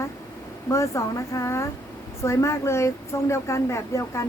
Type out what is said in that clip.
เบอร์2นะคะ สวยมากเลยทรงเดียวกันแบบเดียวกัน